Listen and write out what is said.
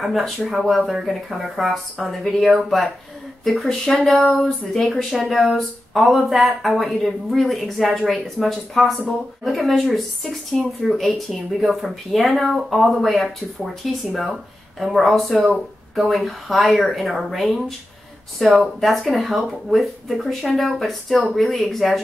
I'm not sure how well they're going to come across on the video, but the crescendos, the decrescendos, all of that, I want you to really exaggerate as much as possible. Look at measures 16 through 18. We go from piano all the way up to fortissimo, and we're also going higher in our range. So that's going to help with the crescendo, but still really